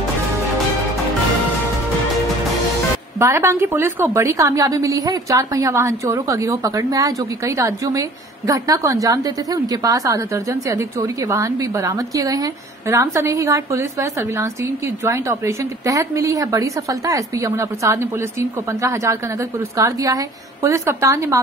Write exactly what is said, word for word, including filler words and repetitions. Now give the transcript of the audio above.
Barabanki police को बड़ी कामयाबी मिली है। एक चार पहिया वाहन चोरों का गिरोह पकड़ में आया, जो कि कई राज्यों में घटना को अंजाम देते थे। उनके पास आधा दर्जन से अधिक चोरी के वाहन भी बरामद किए गए हैं। रामसनेही घाट पुलिस व सर्विलांस टीम की ज्वाइंट ऑपरेशन के तहत मिली है बड़ी सफलता। एसपी यमुना प्रसाद ने पुलिस टीम को पंद्रह हजार का नगद पुरस्कार दिया है। पुलिस कप्तान ने।